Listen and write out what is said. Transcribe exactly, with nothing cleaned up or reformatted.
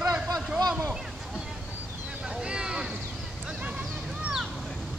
Pancho, vamos.